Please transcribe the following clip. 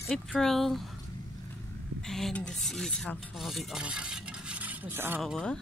April, and this is how far we are with our